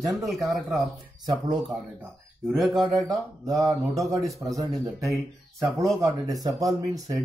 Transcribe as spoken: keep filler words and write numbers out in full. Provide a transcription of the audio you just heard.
General character of Cephalochordata. Urochordata, the notochord is present in the tail. Cephalochordata, cephal means head.